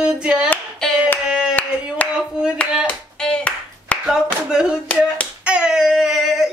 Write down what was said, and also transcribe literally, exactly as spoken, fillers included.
Yeah, hey, you want food, yeah? Hey, come to the hood, yeah. Hey.